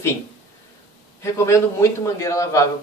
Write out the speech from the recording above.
Enfim, recomendo muito mangueira lavável.